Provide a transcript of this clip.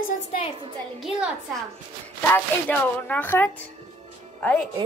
21 წელი გილოცავ. და კიდევ ვნახეთ. აი.